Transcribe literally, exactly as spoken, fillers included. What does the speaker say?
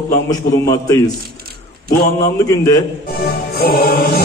Toplanmış bulunmaktayız. Bu anlamlı günde.